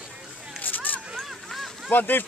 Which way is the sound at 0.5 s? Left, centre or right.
Left.